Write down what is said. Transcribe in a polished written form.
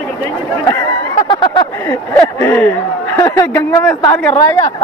गंगा में स्नान कर रहा है क्या?